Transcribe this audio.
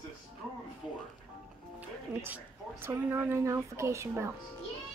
And turn on the notification bell.